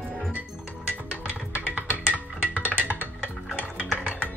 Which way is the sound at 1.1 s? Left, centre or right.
Right.